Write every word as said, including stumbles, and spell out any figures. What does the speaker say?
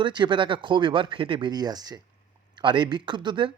ধরে চেপে রাখা ক্ষোভ এবার ফেটে বেরিয়ে আসছে। আর এই বিক্ষুব্ধদের